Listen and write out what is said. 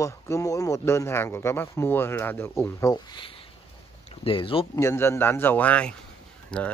Cứ mỗi một đơn hàng của các bác mua là được ủng hộ để giúp nhân dân đán dầu hai. Đấy.